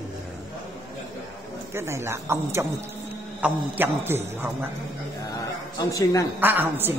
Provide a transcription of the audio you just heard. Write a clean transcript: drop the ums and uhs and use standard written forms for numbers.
Cái này là ông chăm chỉ không ạ? Ông siêng năng. À, ông siêng.